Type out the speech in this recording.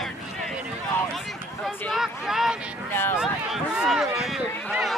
No.